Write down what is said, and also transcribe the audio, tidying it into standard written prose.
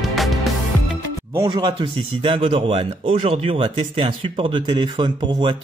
Bonjour à tous, ici Dingo Dorwan. Aujourd'hui, on va tester un support de téléphone pour voiture.